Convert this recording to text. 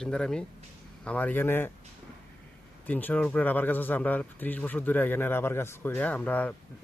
বাসিন্দার আমি। আমার এখানে 300-র উপরে রাবার গাছ আছে। আমরা 30 বছর ধরে এখানে রাবার গাছ করে আমরা।